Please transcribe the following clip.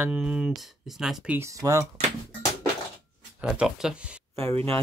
And this nice piece as well. And I've got to. Very nice.